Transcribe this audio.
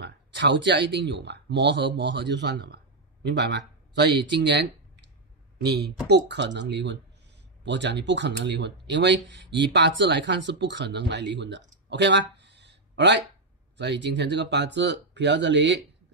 吵架一定有嘛，磨合磨合就算了嘛，明白吗？所以今年你不可能离婚，我讲你不可能离婚，因为以八字来看是不可能来离婚的，OK 吗？Alright，所以今天这个八字批到这里。